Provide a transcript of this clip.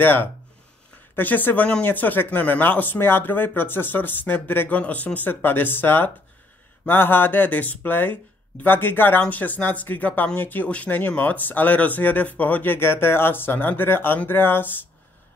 Videa. Takže si o něm něco řekneme. Má 8jádrový procesor Snapdragon 850, má HD display, 2 GB RAM, 16 GB paměti už není moc, ale rozjede v pohodě GTA San Andreas.